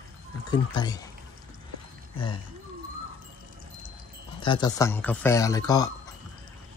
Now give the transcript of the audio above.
ขึ้นไป ถ้าจะสั่งกาแฟอะไรก็